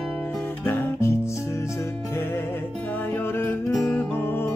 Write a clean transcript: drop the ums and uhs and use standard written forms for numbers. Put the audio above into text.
泣き続けた夜も。